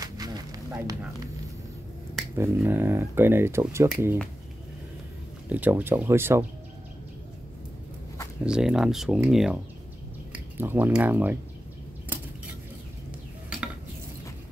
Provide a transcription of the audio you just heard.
Bên cây này chậu trước thì được trồng chậu hơi sâu, rễ nó ăn xuống nhiều, nó không ăn ngang mấy.